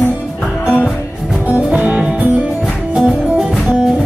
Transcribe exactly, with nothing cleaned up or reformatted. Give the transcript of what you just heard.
(no speech)